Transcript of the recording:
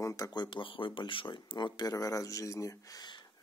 Он такой плохой, большой. Вот первый раз в жизни.